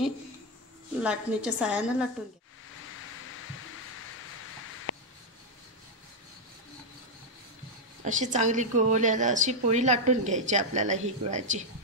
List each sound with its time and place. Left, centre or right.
1.0 s a woman's voice: centre
8.0 s a woman's voice: centre